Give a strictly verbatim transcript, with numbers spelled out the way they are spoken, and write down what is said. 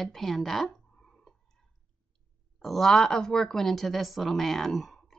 Panda. A lot of work went into this little man.